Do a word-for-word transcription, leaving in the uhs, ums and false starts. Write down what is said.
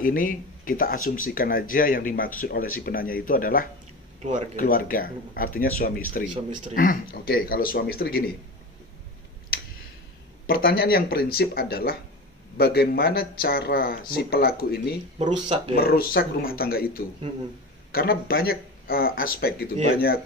Ini kita asumsikan aja yang dimaksud oleh si penanya itu adalah Keluarga. keluarga, Mm. artinya suami istri. Suami istri. Oke, kalau suami istri gini. Pertanyaan yang prinsip adalah bagaimana cara si pelaku ini Merusak ya. merusak rumah tangga itu. Mm-mm. Karena banyak uh, aspek gitu, Iya. banyak.